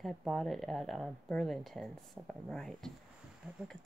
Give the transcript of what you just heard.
I bought it at Burlington's, if I'm right. But look at